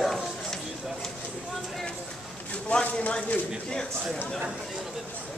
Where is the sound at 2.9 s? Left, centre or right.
Left.